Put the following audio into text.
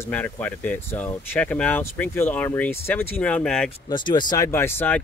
Matter quite a bit. So check them out. Springfield Armory, 17 round mags. Let's do a side-by-side.